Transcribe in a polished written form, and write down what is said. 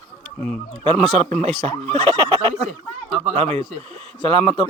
Pero masarap yung mais ah. Matamis eh. Napakatamis eh. Salamat po.